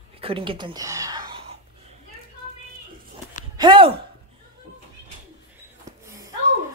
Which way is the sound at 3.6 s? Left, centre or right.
Centre.